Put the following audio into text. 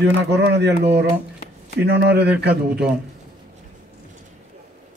Di una corona di alloro in onore del caduto.